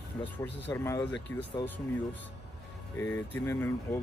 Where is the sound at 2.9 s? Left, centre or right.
Centre.